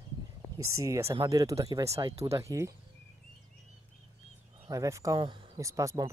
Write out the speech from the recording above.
Essa madeira tudo aqui vai sair tudo aqui. Aí vai ficar um espaço bom.